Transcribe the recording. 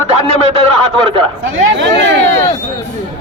धान्य मिळतं, जरा हात वर करा.